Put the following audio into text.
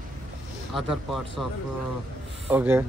Other parts of Okay.